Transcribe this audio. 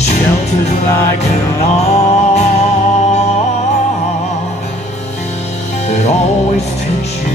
Sheltered like an ark that always takes you.